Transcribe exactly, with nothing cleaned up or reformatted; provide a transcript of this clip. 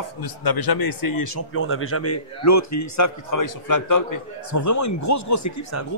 N'avait jamais essayé Champion, n'avait jamais l'autre, ils savent qu'ils travaillent sur Flat Out, mais ils sont vraiment une grosse, grosse équipe. C'est un groupe.